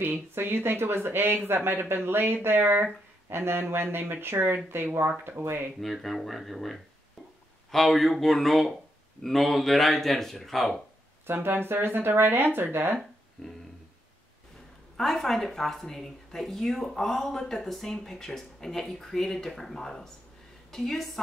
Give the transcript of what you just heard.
So you think it was eggs that might have been laid there, and then when they matured, they walked away. They can walk away. How you gonna know the right answer? How? Sometimes there isn't a right answer, Dad. I find it fascinating that you all looked at the same pictures and yet you created different models. To use